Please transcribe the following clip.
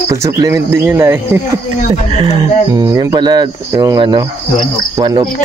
Food supplement din yun ay. Yun pala, yung ano, one of.